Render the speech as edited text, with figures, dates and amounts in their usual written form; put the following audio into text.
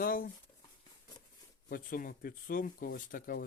По цьому підсумку ось така.